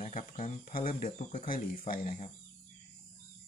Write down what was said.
นะครับงั้นพอเริ่มเดือดปุ๊บค่อยๆหรี่ไฟนะครับ